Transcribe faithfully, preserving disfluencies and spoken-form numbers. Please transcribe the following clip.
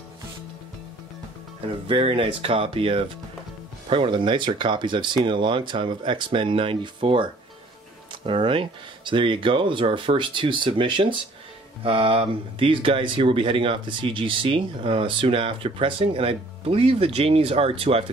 And a very nice copy of, probably one of the nicer copies I've seen in a long time, of X-Men ninety-four. All right, so there you go. Those are our first two submissions. Um, these guys here will be heading off to C G C uh, soon after pressing, and I believe that Jamie's R two. I have to